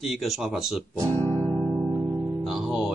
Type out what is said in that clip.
第一个刷法是嘣，然后。